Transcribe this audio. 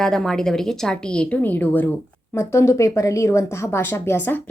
ಮಾಡಿದವರಿಗೆ ಚಾಟಿ ಏಟು ನೀಡುವರು. ಮತ್ತೊಂದು ಪೇಪರಲ್ಲಿ ಇರುವಂತಹ ಭಾಷಾಭ್ಯಾಸ.